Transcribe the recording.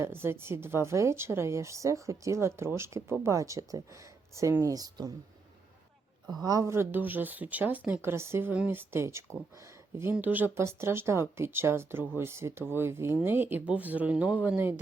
За ці два вечора я все хотіла трошки побачити це місто. Гавр дуже сучасне і красиве містечко. Він дуже постраждав під час Другої світової війни і був зруйнований.